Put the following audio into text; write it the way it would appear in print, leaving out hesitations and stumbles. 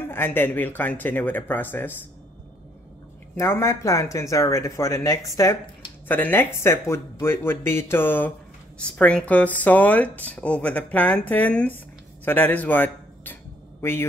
And then we'll continue with the process. Now my plantains are ready for the next step. So the next step would be to sprinkle salt over the plantains. So that is what we